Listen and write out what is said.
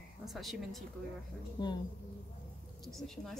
That's actually minty blue, I think. It's such a nice.